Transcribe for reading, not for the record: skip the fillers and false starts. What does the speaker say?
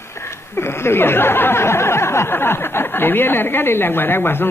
Le voy a largar el aguaraguazón.